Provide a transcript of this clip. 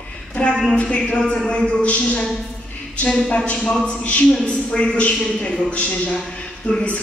Pragnę w tej drodze mojego krzyża czerpać moc i siłę z Twojego świętego krzyża, który jest